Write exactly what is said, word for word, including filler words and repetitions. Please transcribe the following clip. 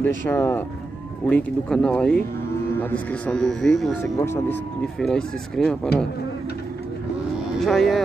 Deixar o link do canal aí na descrição do vídeo. Você que gosta de, de feira aí, se inscreva para já é.